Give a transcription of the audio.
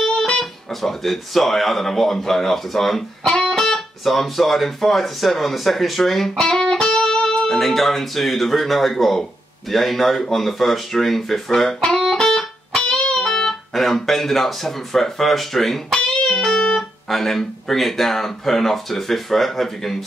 That's what I did. Sorry, I don't know what I'm playing half the time. So I'm sliding 5 to 7 on the second string, and then going to the root note, well, the A note on the first string, 5th fret. And then I'm bending up 7th fret, first string, and then bringing it down and pulling off to the 5th fret. Hope you can